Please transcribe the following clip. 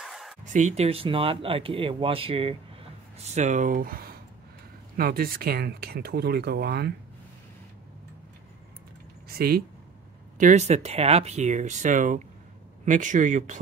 See, there's not like a washer, so now this can totally go on. See, there's a tab here, so make sure you